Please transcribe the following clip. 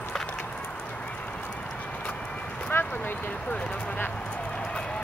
マークのいてるプールどこだ？